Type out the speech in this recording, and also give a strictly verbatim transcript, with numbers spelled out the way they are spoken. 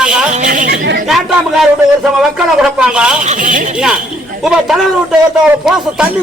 நாட்டாமக்கார விட்டு ஒரு சம வக்கலை கொடுப்பாங்க. என்ன உங்க தலைவர் விட்டு ஒருத்தர் போச தண்ணி.